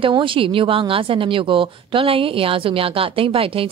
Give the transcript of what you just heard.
တဝန်းရှိမြို့ပေါင်း52မြို့ကိုတော်လှန်ရေးအင်အားစုများကသိမ်းပိုက်ထိန်း